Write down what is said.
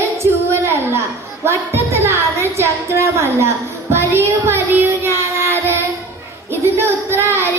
ചൂരല്ല, വട്ടത്തിലാണ് ചക്രമല്ല, പറയൂ പറയൂ ഞാനാര്? ഇതിന്റെ ഉത്തരം.